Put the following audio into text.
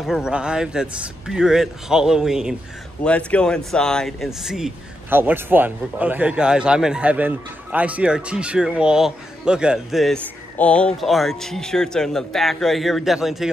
I've arrived at Spirit Halloween. Let's go inside and see how much fun we're going to have. Okay, guys, I'm in heaven. I see our t-shirt wall. Look at this. All of our t-shirts are in the back right here. We're definitely taking